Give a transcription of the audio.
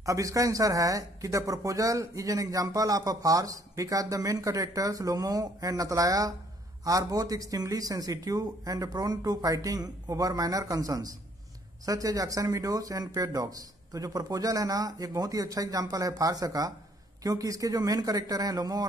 अब इसका आंसर है कि the proposal is an example of a farce because the main characters Lomov and Natalia are both extremely sensitive and prone to fighting over minor concerns such as oxen meadows and pet dogs. तो जो proposal है ना, एक बहुत ही अच्छा example है फार्स का, क्योंकि इसके जो मेन कैरेक्टर हैं लोमो।